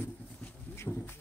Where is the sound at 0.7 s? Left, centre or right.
Left.